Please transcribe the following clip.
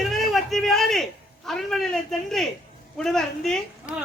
இருவரும் ஒற்றுமையாடு அரண்மனையில சென்று உணவு அருந்தி.